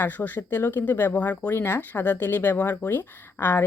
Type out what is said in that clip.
আর সর্ষের তেলও কিন্তু ব্যবহার করি না, সাদা তেলই ব্যবহার করি। আর